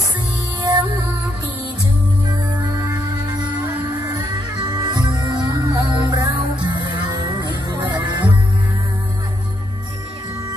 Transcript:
เสียงปี่จู เรา